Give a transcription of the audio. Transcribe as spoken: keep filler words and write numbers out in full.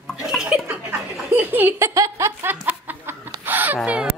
Ah.